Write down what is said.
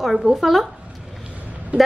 Or buffalo.